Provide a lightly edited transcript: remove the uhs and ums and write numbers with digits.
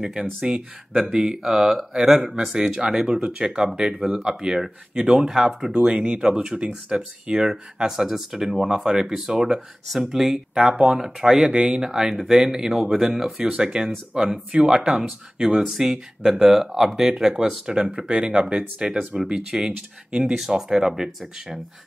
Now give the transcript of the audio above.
You can see that the error message unable to check update will appear. You don't have to do any troubleshooting steps here as suggested in one of our episode. Simply tap on try again, and then within a few seconds on few attempts, you will see that the update requested and preparing update status will be changed in the software update section.